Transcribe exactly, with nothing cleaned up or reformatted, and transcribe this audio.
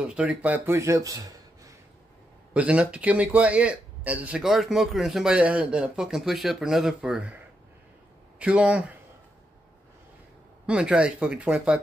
Those thirty-five push-ups was enough to kill me quite yet. As a cigar smoker and somebody that hasn't done a fucking push-up or nothing for too long, I'm gonna try these fucking twenty-five.